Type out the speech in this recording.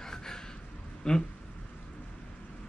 응?